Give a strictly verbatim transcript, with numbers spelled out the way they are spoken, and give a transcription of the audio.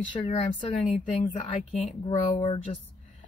Sugar. I'm still gonna need things that I can't grow or just